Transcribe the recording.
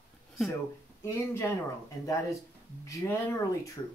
So in general, and that is generally true.